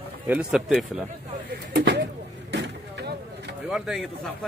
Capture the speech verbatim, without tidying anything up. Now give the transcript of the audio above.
هي لسه بتقفل. الوالدة يجي تسعتاشر.